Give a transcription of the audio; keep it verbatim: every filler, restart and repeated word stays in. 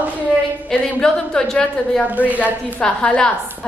Okej, edhe i mblodhëm këto gjërat edhe ja bëri Latifa halas.